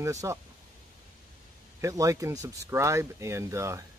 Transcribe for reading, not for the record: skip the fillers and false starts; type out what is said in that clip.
This up. Hit like and subscribe, and